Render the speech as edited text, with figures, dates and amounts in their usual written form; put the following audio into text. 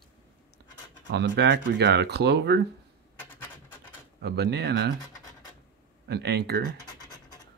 On the back, we got a clover, a banana, an anchor,